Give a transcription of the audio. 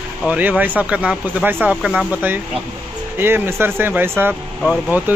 और ये भाई साहब का नाम पूछते, भाई साहब आपका नाम बताइए। ये मिस्र से हैं भाई साहब और बहुत।